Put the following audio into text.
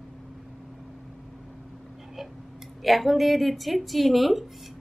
এখন দিয়ে দিচ্ছি চিনি।